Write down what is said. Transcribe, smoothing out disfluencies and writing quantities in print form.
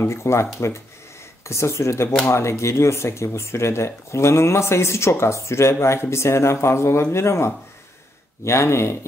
Bir kulaklık kısa sürede bu hale geliyorsa ki bu sürede kullanılma sayısı çok az. Süre belki bir seneden fazla olabilir ama yani.